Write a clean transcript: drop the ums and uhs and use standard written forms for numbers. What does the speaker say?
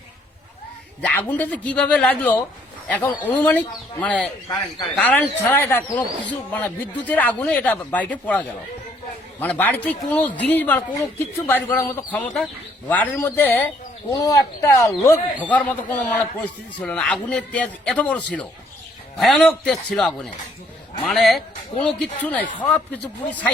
যে আগুনটা যে কিভাবে লাগলো এখন অনুমানিক, মানে কারেন্ট ছাড়া এটা কোনো কিছু, মানে বিদ্যুতের আগুনে এটা বাড়িতে পড়া গেল। মানে বাড়িতে কোনো জিনিস বা কোনো কিছু বাইর করার মতো ক্ষমতা, বাড়ির মধ্যে কোনো একটা লোক ঢোকার মতো কোনো মানে পরিস্থিতি ছিল না। আগুনের তেজ এত বড় ছিল, ভয়ানক তেজ ছিল আগুনে, মানে কোনো কিচ্ছু নাই, সব কিছু পুরি ছাই।